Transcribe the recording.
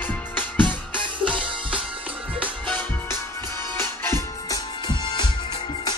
(no speech)